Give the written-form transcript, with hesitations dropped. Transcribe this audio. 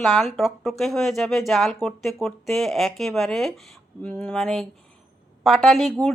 লাল টকটকে হয়ে যাবে জাল করতে করতে, একেবারে মানে পাটালি গুড়।